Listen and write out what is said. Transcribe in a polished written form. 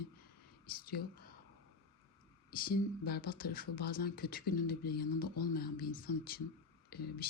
istiyor. İşin berbat tarafı bazen kötü gününde bile yanında olmayan bir insan için bir